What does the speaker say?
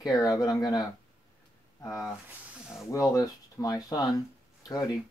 Care of it. I'm going to will this to my son, Cody.